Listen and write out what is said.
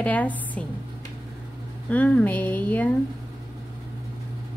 É assim, 1 meia.